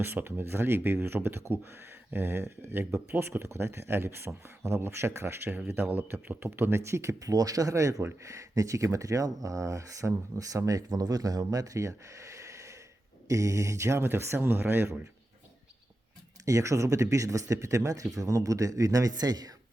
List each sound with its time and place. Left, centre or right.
0.0 s speech: right
5.7 s speech: right
7.2 s speech: right
10.7 s speech: right
16.5 s speech: right